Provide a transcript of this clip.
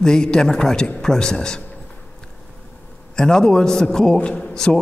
the democratic process. In other words, the court sought